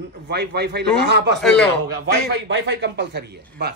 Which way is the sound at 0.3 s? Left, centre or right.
Right.